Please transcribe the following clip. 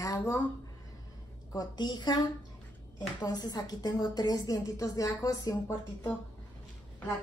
Hago cotija. Entonces aquí tengo 3 dientitos de ajos y un cuartito la